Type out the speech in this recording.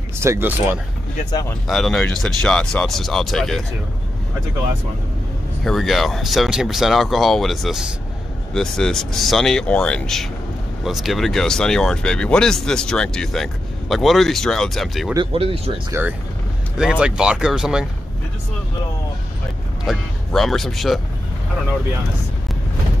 Let's take this one. Who gets that one? I don't know, you just said shot, so I'll take it. I took two. I took the last one. Here we go. 17% alcohol. What is this? This is Sunny Orange. Let's give it a go. Sunny Orange, baby. What is this drink, do you think? Like, what are these drinks? Oh, it's empty. What are these drinks, Gary? You think it's like vodka or something? They just a little, like... Like rum or some shit? I don't know, to be honest.